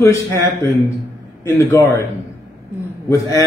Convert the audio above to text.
Push happened in the garden with